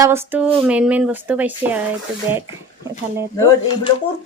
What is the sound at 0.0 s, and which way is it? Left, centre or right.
Speech, centre.